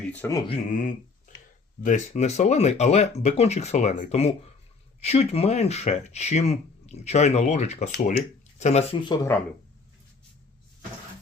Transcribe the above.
Дивіться, ну він десь не солений, але бекончик солений. Тому чуть менше, чим чайна ложечка солі. Це на 700 грамів.